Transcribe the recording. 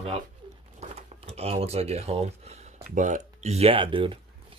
Up once I get home. But yeah, dude.